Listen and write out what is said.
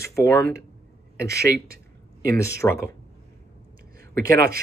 Formed and shaped in the struggle. We cannot